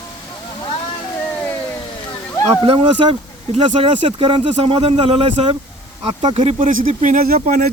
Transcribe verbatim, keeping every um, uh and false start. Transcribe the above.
आपल्यामुळे साहेब इथल्या सगळ्या शेतकऱ्यांचं समाधान झालेलं आहे साहेब. आत्ता खरी परिस्थिती पिण्याच्या पाण्याची.